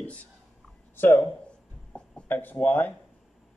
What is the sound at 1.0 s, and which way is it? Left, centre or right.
Speech, left.